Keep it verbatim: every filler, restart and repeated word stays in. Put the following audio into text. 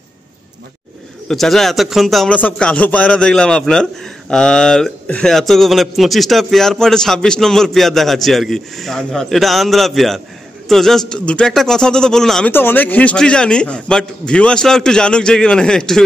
তো চাচা, এতক্ষণ তো আমরা সব কালো পায়রা দেখলাম আপনার, আর এত মানে পঁচিশটা পেয়ার পরে ছাব্বিশ নম্বর পেয়ার দেখাচ্ছি আর কি, এটা আন্ধ্রা পেয়ার। তো জাস্ট দুটো একটা কথা অন্তত বলুন, আমি তো অনেক হিস্ট্রি জানি, বাট ভিউয়ার্সরাও একটু জানুক যে মানে একটু।